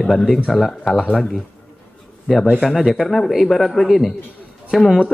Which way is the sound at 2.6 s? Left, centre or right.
Centre.